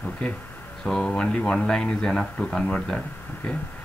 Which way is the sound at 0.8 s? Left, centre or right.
Centre.